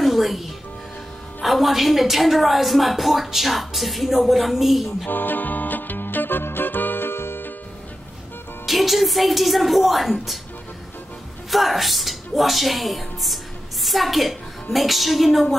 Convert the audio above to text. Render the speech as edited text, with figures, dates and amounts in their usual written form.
I want him to tenderize my pork chops, if you know what I mean. Kitchen safety's important. First, wash your hands. Second, make sure you know what